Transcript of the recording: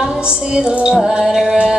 I see the light.